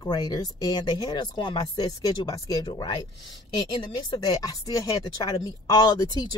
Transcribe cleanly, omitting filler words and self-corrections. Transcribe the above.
Graders, and they had us going by set schedule by schedule, right? And in the midst of that, I still had to try to meet all the teachers.